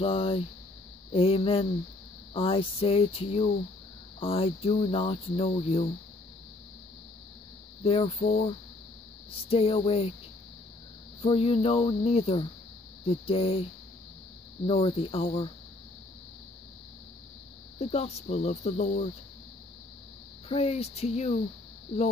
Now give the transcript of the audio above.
Amen, I say to you, I do not know you. Therefore, stay awake, for you know neither the day nor the hour. The Gospel of the Lord. Praise to you, Lord.